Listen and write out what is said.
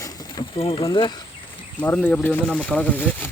இப்போ உங்களுக்கு வந்து மருந்து எப்படி வந்து நம்ம கலக்கிறது.